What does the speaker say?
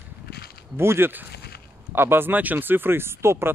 будет обозначен цифрой 100%.